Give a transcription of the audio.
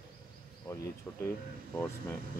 और ये छोटे पॉट्स में।